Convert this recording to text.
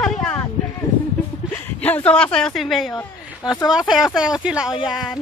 Harian. Yan, sumasayaw si Mayor. O, sumasayaw-sayaw sila. O yan.